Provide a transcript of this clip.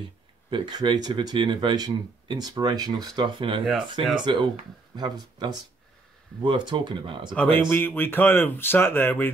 Bit of creativity, innovation, inspirational stuff, you know, things that will have us worth talking about as a place. I mean, we kind of sat there, we